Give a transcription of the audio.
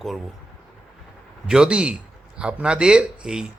করব। যদি আপনাদের এই